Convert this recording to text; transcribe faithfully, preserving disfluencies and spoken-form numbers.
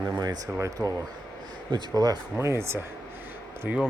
Не миється лайтово. Ну, типу, легко миється. Прийом.